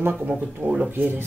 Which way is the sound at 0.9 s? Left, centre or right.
Right.